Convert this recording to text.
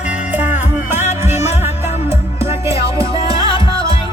สร้างปฏิมากรรมพระแก้วมุกดามาไว้